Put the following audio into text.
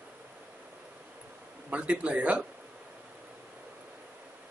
Multiplier.